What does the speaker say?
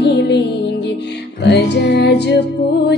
लेंगे मजा जो।